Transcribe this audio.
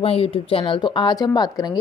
My YouTube channel. तो आज हम बात करेंगे।